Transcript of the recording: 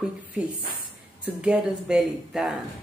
Quick fix to get this belly down.